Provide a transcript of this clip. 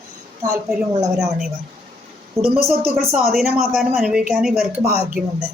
താല്പര്യമുള്ളവരാണിവർ. കുടുംബസ്വത്തുക്കൾ സ്വാധീനമാക്കാനും അനുഭവിക്കാനും ഇവർക്ക് ഭാഗ്യമുണ്ട്.